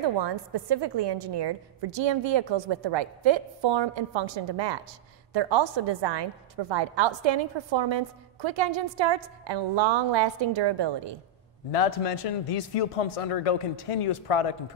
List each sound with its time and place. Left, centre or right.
0.0 s a woman's voice: right
11.7 s a man's voice: left